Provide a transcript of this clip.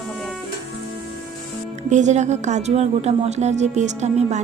হবে আর কি। ভেজে রাখা কাজু আর গোটা মশলার যে পেস্টটা আমি